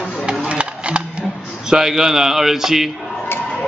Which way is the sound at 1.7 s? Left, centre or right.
Centre.